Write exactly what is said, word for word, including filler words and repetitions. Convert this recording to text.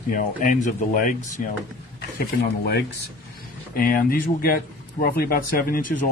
you know, ends of the legs, you know, tipping on the legs. And these will get roughly about seven inches.